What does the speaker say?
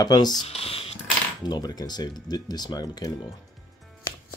Happens, nobody can save this MacBook anymore.